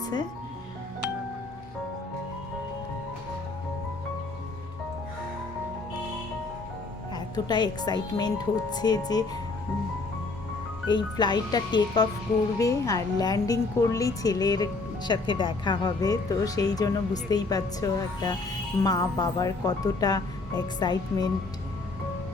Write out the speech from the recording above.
এতটা এক্সাইটমেন্ট হচ্ছে যে এই ফ্লাইটটা টেক অফ করবে আর ল্যান্ডিং করলেই ছেলের সাথে দেখা হবে। তো সেই জন্য বুঝতেই পারছো একটা মা বাবার কতটা এক্সাইটমেন্ট।